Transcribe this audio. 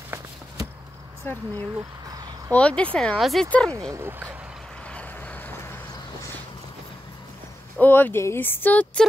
Crni luk. Ovdje se nalazi crni luk. Ovdje isto.